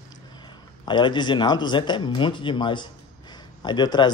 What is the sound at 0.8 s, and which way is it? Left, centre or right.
Speech, centre.